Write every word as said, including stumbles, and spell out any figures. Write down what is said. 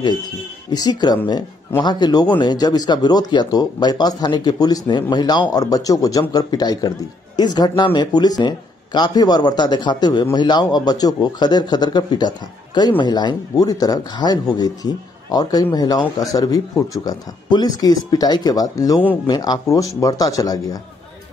गई थी। इसी क्रम में वहां के लोगों ने जब इसका विरोध किया तो बाईपास थाने की पुलिस ने महिलाओं और बच्चों को जमकर पिटाई कर दी। इस घटना में पुलिस ने काफी बर्बरता दिखाते हुए महिलाओं और बच्चों को खदेड़ खदेड़ कर पीटा था। कई महिलाएं बुरी तरह घायल हो गई थी और कई महिलाओं का सर भी फूट चुका था। पुलिस की इस पिटाई के बाद लोगों में आक्रोश बढ़ता चला गया।